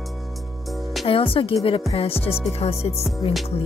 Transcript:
I also give it a press just because it's wrinkly.